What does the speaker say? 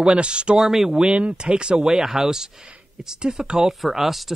When a stormy wind takes away a house, it's difficult for us to